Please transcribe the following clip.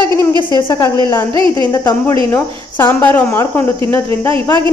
ನಿಮಗೆ ಸೇರ್ಸೋಕ್ಕಾಗಲಿಲ್ಲ ಅಂದರೆ ಇದರಿಂದ ತಂಬುಳಿನೋ ಸಾಂಬಾರು ಮಾಡಿಕೊಂಡು ತಿನ್ನೋದ್ರಿಂದ ಇವಾಗಿನ.